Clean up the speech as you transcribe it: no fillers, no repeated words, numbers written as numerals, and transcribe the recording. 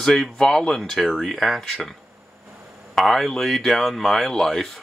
Is a voluntary action. I lay down my life